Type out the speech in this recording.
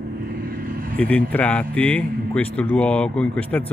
Ed entrati in questo luogo, in questa zona.